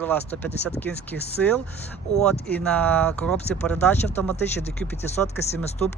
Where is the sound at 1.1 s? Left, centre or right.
Left.